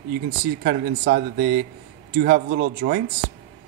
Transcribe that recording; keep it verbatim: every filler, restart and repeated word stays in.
You can see kind of inside that they do have little joints.